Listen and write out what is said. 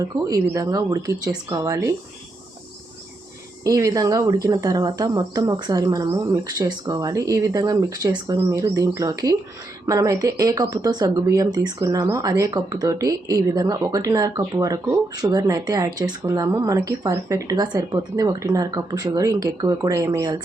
వరకు ఈ విధంగా ఉడికిచ్చేసుకోవాలి. ఈ విధంగా ఉడికిన తర్వాత మొత్తం ఒకసారి మనము మిక్స్ చేసుకోవాలి. ఈ విధంగా మిక్స్ చేసుకొని మీరు దీంట్లోకి మనమైతే ఏ కప్పుతో సగ్గుబియ్యం తీసుకున్నామో అదే కప్పుతోటి ఈ విధంగా 1.5 కప్పు వరకు షుగర్ని అయితే యాడ్ చేసుకుందాము. మనకి పర్ఫెక్ట్గా సరిపోతుంది 1.5 కప్పు షుగర్, ఇంకెక్కువ కూడా ఏమేయాల్సిన.